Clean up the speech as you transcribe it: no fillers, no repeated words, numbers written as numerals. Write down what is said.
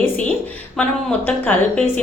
వేసి మనం మొత్తం కలిపేసి.